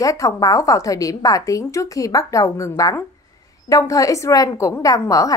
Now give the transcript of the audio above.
Thông báo vào thời điểm 3 tiếng trước khi bắt đầu ngừng bắn. Đồng thời, Israel cũng đang mở.